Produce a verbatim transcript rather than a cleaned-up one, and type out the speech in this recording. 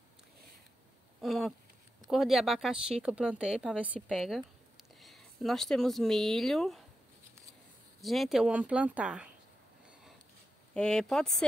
Uma cor de abacaxi que eu plantei pra ver se pega. Nós temos milho. Gente, eu amo plantar. É, pode ser.